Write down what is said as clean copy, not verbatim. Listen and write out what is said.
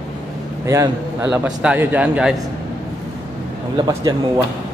Ayan, lalabas tayo dyan, guys. Ang labas dyan, MOA.